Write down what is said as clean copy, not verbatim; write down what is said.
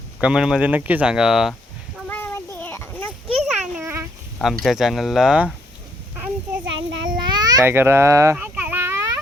कमेंटमध्ये नक्की सांगा. नक्की सांगा. आमच्या चॅनलला आमच्या चॅनलला काय करा? काय करा?